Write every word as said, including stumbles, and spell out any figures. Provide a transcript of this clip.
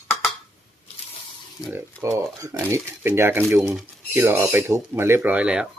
แล้วก็อันนี้เป็นยากันยุงที่เราเอาไปทุบมาเรียบร้อยแล้ว